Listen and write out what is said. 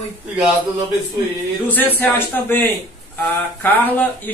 Obrigado, Deus abençoe ele. R$ 200 também a Carla e